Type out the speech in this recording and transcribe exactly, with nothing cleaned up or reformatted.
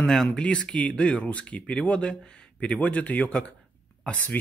Английские, да и русские переводы переводят ее как